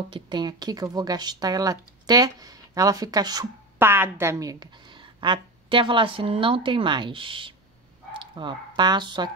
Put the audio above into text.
Que tem aqui, que eu vou gastar ela até ela ficar chupada, amiga. Até falar assim, não tem mais. Ó, passo aqui.